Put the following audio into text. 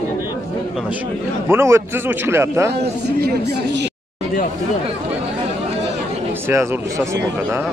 Mana shu. Buni 33 qilyapti, ha? Deyapti-da. 3000 200 сом кана.